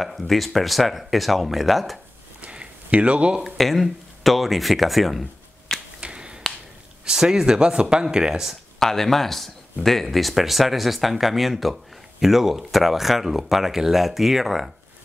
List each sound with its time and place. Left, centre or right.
0.0 s speech: centre
2.4 s a sound: right
3.4 s speech: centre
5.9 s finger snapping: right
7.1 s speech: centre
8.7 s speech: centre